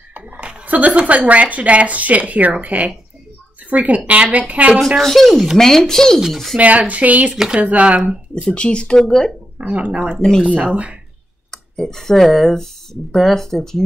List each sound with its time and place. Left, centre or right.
0.1 s speech: right
5.0 s speech: centre
6.6 s speech: right
7.3 s speech: centre
7.6 s speech: right
8.5 s speech: centre
9.6 s speech: right
10.2 s speech: centre
10.5 s speech: right
11.5 s speech: centre